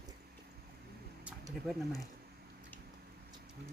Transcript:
บ่ได้เบิดน้ำใหม่